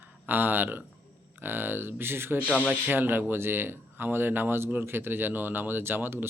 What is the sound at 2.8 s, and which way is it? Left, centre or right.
Speech, right.